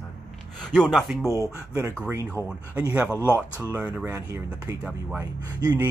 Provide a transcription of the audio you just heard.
You're nothing more than a greenhorn, and you have a lot to learn around here in the PWA. You need